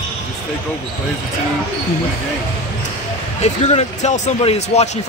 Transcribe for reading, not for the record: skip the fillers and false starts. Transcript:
Just take over, play as a team, win the game. If you're going to tell somebody that's watching